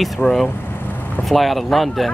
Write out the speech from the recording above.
Heathrow or fly out of London.